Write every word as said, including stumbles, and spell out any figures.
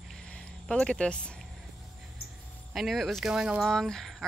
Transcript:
But look at this. I knew it was going along.